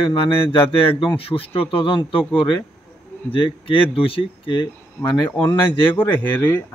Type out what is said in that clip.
মানে যাতে একদম সুষ্ঠু তদন্ত করে যে কে দোষী, কে মানে অন্যায় যে করে হেরে।